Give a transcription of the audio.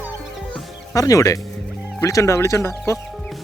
അറിഞ്ഞൂടെ? വിളിച്ചോണ്ടാ വിളിച്ചോണ്ടാ പോ.